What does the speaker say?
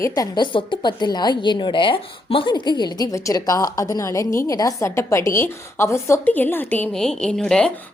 தன்னோட சொத்து பத்துலாம் என்னோட மகனுக்கு எழுதி வச்சிருக்கா. அதனால நீங்க தான் சட்டப்படி அவ சொத்து எல்லாத்தையுமே என்னோட